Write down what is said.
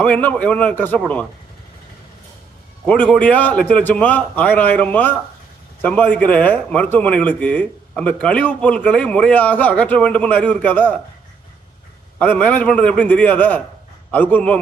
அவன் என்ன கஷ்டப்படுவான்? கோடி கோடியா, லட்ச லட்சமா, ஆயிரம் ஆயிரமா சம்பாதிக்கிற மருத்துவமனைகளுக்கு அந்த கழிவுப் பொருட்களை முறையாக அகற்ற வேண்டும்னு அறிவு இருக்காதா? அதை மேனேஜ் பண்ணுறது எப்படின்னு தெரியாதா? அதுக்கு ஒரு